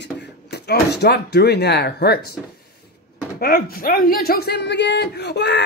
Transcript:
Oh, stop doing that. It hurts. Oh, you gonna choke slam him again?